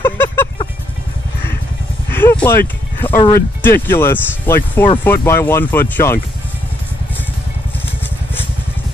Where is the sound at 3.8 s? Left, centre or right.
Centre.